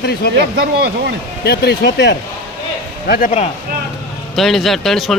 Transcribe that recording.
એક ધારું આવે સવાણી. 33 76 રાજપરા. 3300.